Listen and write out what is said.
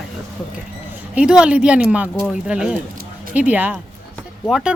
Okay, ಇದು ಅಲ್ಲಿದೆಯಾ ನಿಮ್ಮ ಇದರಲ್ಲಿ ಇದೆಯಾ ವಾಟರ್?